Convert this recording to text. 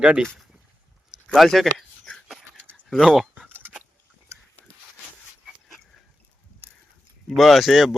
ગાડી લાલ છે કે જોવો બસ એ.